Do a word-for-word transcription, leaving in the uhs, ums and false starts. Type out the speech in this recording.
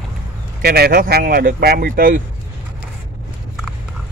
Cây này thoát thân là được ba mươi tư.